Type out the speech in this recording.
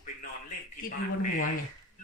กิ๊บอยู่บนหัวเนี่ย